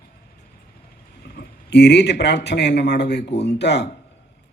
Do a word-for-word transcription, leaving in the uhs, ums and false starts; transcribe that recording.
ಈ ರೀತಿ ಪ್ರಾರ್ಥನೆಯನ್ನು ಮಾಡಬೇಕು ಅಂತ.